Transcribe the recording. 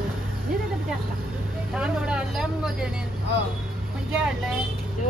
तांदूळ हाडले मुगो तेणेन. खंयचे हाडले?